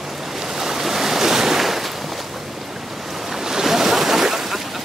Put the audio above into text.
(no speech)